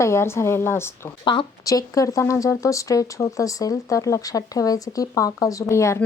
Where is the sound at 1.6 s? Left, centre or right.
Left.